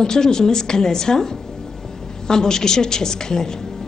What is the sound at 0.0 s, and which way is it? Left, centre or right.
Speech, left.